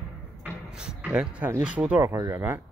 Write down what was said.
哎，看你数多少块热板？